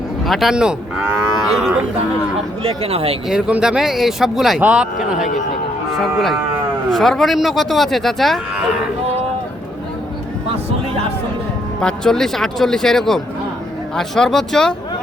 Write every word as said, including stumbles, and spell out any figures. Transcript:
আটান্ন। এইরকম দামে সবগুলো কেনা হয়ে গেছে। এরকম দামে এই সবগুলাই? সব কেনা হয়ে গেছে। সবগুলাই। সর্বনিম্ন কত আছে চাচা? পাঁচচল্লিশ, আটচল্লিশ। পাঁচচল্লিশ, আটচল্লিশ এরকম। আর সর্বোচ্চ?